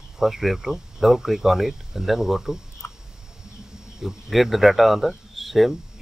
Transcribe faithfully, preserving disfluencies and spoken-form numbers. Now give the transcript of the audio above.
First we have to double click on it and then go to, you get the data on the same.